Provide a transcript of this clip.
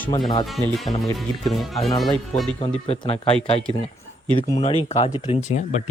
வருஷமாக இந்த நாட்டு நெல்லிக்காய் நம்மகிட்ட இருக்குதுங்க. அதனால தான் இப்போதைக்கு வந்து இப்போ இத்தனை காய் காய்க்குதுங்க. இதுக்கு முன்னாடி காய்ச்சிட்டு இருந்துச்சுங்க. பட்.